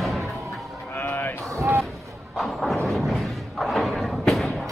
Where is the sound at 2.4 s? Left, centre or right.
Centre.